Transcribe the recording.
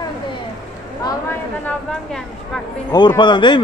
Almanya'dan ablam gelmiş. Bak benim. Avrupa'dan değil mi?